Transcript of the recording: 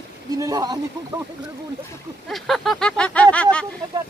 Dinalaan yung kamay ko, nagulat ako.